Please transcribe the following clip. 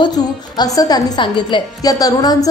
पोहोचू असं त्यांनी सांगितलंय. या तरुणांचं.